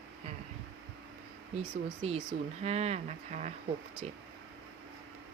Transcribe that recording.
มี 04 05 นะคะ 67